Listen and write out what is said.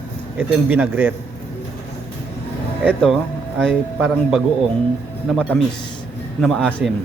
Ito yung vinaigrette. Ito ay parang bagoong na matamis, na maasim.